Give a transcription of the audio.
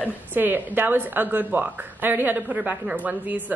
Say, that was a good walk. I already had to put her back in her onesie so